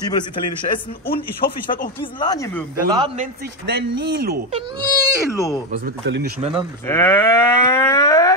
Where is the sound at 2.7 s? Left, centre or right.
Centre; by 4.6 s right.